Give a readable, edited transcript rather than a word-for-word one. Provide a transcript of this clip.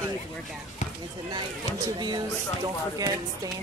Things work out. And tonight, Interviews. Don't forget, stay.